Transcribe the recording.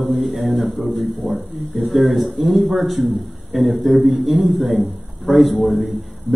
Lovely, and of good report. If there is any virtue and if there be anything praiseworthy,